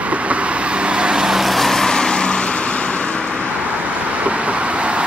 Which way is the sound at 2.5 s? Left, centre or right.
Left.